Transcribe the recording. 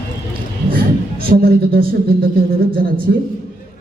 সম্মানিত দর্শকবৃন্দকে অনুরোধ জানাচ্ছি।